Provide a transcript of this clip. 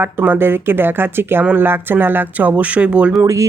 তোমাদেরকে দেখাচ্ছি কেমন লাগছে না লাগছে অবশ্যই বল। মুরগি।